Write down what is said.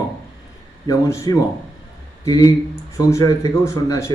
যেমন শ্রীম, তিনি সংসারে থেকেও সন্ন্যাসের।